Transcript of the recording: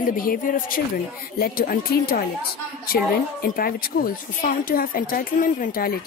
The behavior of children led to unclean toilets. Children in private schools were found to have entitlement mentality.